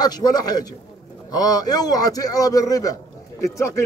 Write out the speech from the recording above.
ولا حاجة. اوعى تقرب الربا، اتقي.